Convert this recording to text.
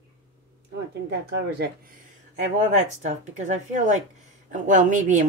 Oh, I think that covers it. I have all that stuff because I feel like, well, me being